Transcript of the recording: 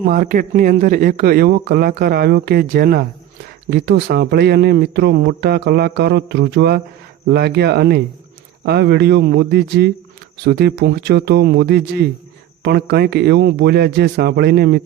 માર્કેટની અંદર એક એવો કલાકાર આવ્યો કે જેના ગીતો સાંભળી અને મિત્રો, મોટા કલાકારો ધ્રુજવા લાગ્યા અને આ વિડીયો મોદીજી સુધી પહોંચ્યો તો મોદીજી પણ કંઈક એવું બોલ્યા જે સાંભળીને.